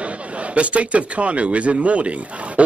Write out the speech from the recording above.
The state of Kano is in mourning.